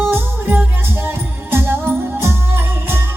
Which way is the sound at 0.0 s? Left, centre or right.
Right.